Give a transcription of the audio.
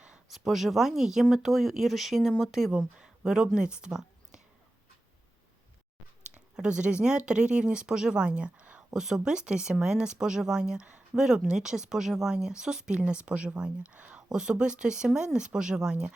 Споживання є метою і рушійним мотивом виробництва. Розрізняють три рівні споживання: особисте і сімейне споживання, виробниче споживання, суспільне споживання. Особисте і сімейне споживання.